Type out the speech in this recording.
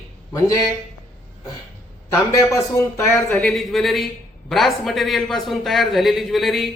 म्हणजे तांब्यापासून तयार झालेली ज्वेलरी, ब्रास मटेरियलपासून तयार झालेली ज्वेलरी.